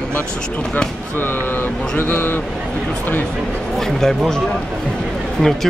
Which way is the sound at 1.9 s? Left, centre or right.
Left.